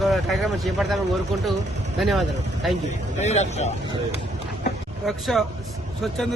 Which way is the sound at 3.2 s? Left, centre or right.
Left.